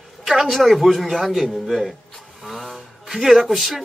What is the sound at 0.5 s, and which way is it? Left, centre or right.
Speech, centre.